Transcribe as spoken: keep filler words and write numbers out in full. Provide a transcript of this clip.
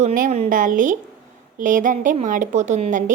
ఉండాలి, లేదంటే మాడిపోతుందండి.